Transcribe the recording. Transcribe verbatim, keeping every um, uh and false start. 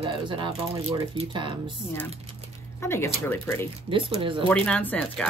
Those, and I've only wore it a few times. Yeah. I think it's really pretty. This one is a forty-nine cents, guys.